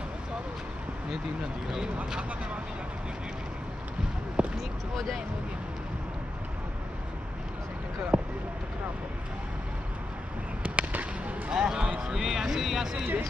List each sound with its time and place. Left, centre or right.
4.4 s a sound: right
8.1 s basketball bounce: right
10.6 s fireworks: right
11.5 s speech: centre